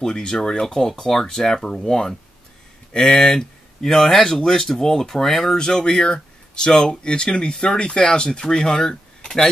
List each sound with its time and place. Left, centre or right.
0.0 s speech: centre
3.2 s speech: centre
5.6 s speech: centre